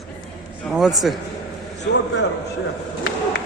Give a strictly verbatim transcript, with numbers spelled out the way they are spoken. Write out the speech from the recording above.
Молодцы. Супер, вообще.